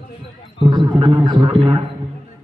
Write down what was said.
ᱠᱳᱥᱤᱥ ᱪᱟᱹᱞᱩᱭᱮᱱᱟ ᱥᱚᱴ ᱨᱮᱭᱟᱜ᱾